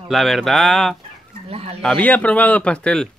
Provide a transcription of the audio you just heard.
La verdad, había probado pastel.